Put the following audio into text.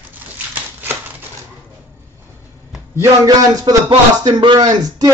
Young Guns for the Boston Bruins,